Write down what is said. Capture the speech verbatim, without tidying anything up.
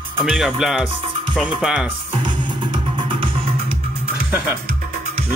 Amiga Blast from the past.